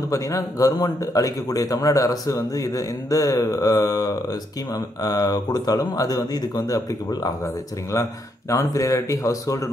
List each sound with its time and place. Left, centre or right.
0.1 s speech: left
7.4 s speech: left